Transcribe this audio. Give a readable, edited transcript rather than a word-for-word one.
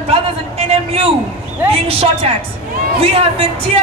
Brothers in NMU being shot at. We have been tear